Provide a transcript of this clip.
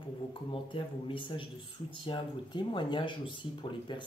Pour vos commentaires, vos messages de soutien, vos témoignages aussi pour les personnes.